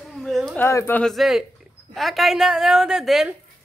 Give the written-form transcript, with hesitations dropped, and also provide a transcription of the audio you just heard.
Ai, pra você. Ah, cai na onda dele.